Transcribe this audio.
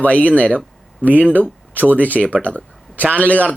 വൈകുന്നേരം വീണ്ടും ചോദ്യം ചെയ്യപ്പെട്ടത്. ചാനലുകാർ.